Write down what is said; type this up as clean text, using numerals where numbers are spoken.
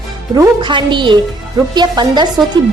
રૂ ખાંડીએ રૂપિયા 1500થી.